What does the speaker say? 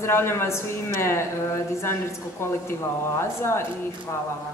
Pozdravljam vas u ime dizajnerskog kolektiva Oaza i hvala vam.